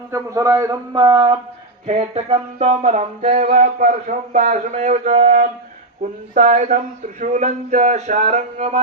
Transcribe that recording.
च मुसलायुधं खेटकं तोमरं चैव परशुं पाशमेव च कुन्तायुधं त्रिशूलं च शारङ्गमा।